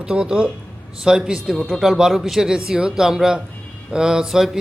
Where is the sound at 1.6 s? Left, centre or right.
Centre.